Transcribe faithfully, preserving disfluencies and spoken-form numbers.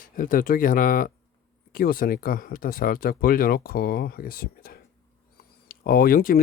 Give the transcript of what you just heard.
일단 저기 하나 끼웠으니까 일단 살짝 벌려 놓고 하겠습니다. 어, 영 점 일.